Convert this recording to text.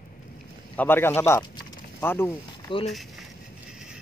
Sabar ikan, sabar. Aduh, boleh.